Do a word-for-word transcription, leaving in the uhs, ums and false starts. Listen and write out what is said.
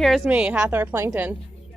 Here's me, Hathor Plankton.